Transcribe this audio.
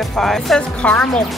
It says caramel.